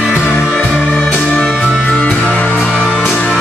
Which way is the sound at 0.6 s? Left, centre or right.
Left.